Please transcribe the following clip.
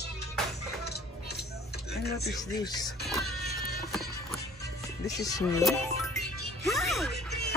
And what is this? This is new.